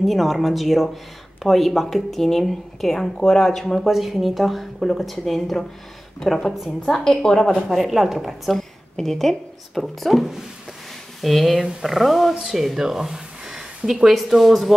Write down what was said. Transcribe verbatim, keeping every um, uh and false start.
Di norma giro poi i bacchettini, che ancora, diciamo, è quasi finita quello che c'è dentro, però pazienza. E ora vado a fare l'altro pezzo. Vedete? Spruzzo e procedo. Di questo.